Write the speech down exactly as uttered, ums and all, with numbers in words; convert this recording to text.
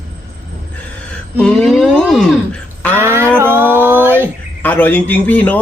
อืมอร่อย อร่อยจริง ๆ พี่น้อง